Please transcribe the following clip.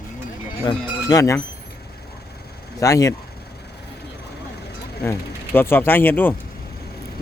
เออย้อนหยัง สาเหตุ เออตรวจสอบสาเหตุดู